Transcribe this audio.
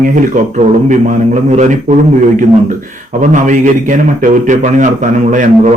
ഹെലികോപ്റ്ററുകളും വിമാനങ്ങളും ഇറാൻ ഇപ്പോഴും ഉപയോഗിക്കുന്നുണ്ട്. അവ നവീകരിക്കാനും അറ്റകുറ്റപ്പണി നടത്താനുമുള്ള യന്ത്ര.